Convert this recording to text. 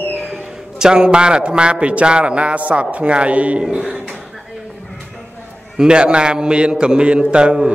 ចឹងបានអាត្មាពិចារណាសពថ្ងៃ អ្នកណាមានក៏មានទៅ។